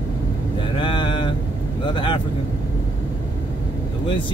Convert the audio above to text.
Da-da, another African. The windshield.